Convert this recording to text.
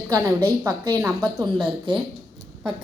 இதற்கான விடை பக்க எண் 51இல் இருக்குது. பக்க